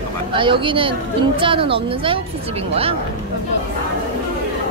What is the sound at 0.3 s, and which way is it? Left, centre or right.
A woman's voice, centre.